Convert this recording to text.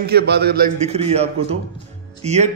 के बाद अगर लाइन दिख रही है आपको तो ये।